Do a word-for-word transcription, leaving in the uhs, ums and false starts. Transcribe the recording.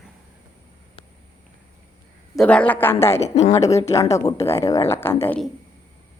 ഇത് വെള്ളക്കാന്താരി. നിങ്ങളുടെ വീട്ടിലുണ്ടോ കൂട്ടുകാർ വെള്ളക്കാന്താരി?